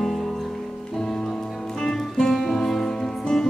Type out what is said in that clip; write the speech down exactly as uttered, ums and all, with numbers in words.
(no speech)